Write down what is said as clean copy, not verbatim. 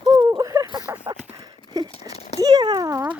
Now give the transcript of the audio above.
Hu. Yeah.